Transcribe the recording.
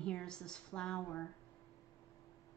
Here's this flower.